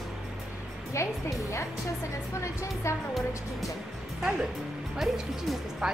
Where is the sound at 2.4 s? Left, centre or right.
Left.